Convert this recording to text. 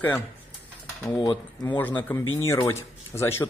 Вот, можно комбинировать за счет.